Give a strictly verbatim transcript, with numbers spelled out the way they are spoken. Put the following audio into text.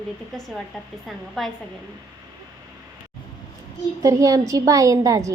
ते कसे वाटतात ते सांगा. बाय सगळ्यांना. तर ही आमची बायन दाजी.